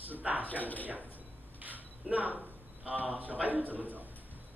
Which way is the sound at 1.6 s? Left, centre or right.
Right.